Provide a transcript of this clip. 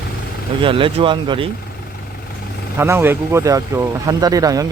여기가 레주안 거리. 다낭 외국어대학교 한 다리랑.